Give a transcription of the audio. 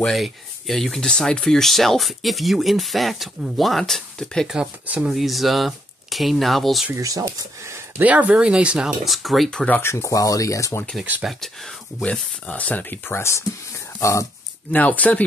Way you can decide for yourself if you, in fact, want to pick up some of these Kane novels for yourself. They are very nice novels. Great production quality, as one can expect with Centipede Press. Now, Centipede